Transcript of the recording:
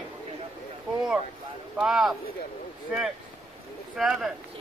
4, 5, 6, 7.